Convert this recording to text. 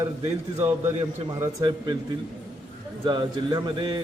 देईल ती जबाबदारी आमचे महाराज साहेब पेलतील. जिल्ह्यामध्ये.